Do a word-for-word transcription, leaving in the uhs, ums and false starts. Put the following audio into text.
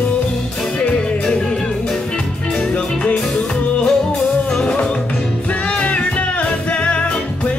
Don't they know they're not down?